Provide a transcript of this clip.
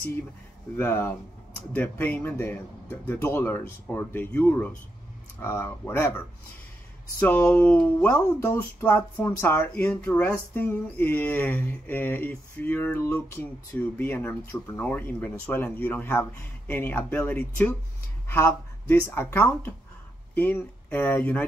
The payment, the dollars or the euros, whatever. So, well, those platforms are interesting if you're looking to be an entrepreneur in Venezuela and you don't have any ability to have this account in United.